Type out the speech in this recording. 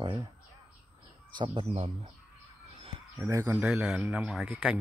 Sắp bật mầm. Ở đây còn đây là năm ngoái cái cành.